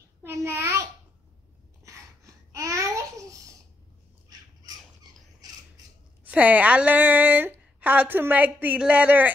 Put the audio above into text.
Say, I learned how to make the letter